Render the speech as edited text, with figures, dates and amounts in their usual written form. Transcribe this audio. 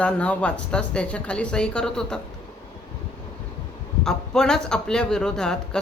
न वाचताच त्याच्या खाली सही करत होतात. आपणच आपल्या विरोधात.